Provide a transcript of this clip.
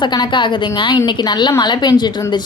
கணக்காக ஆகுதுங்க. இன்றைக்கி நல்லா மழை பெஞ்சிட்டு இருந்துச்சு.